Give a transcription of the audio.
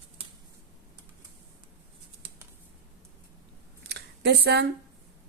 Desen.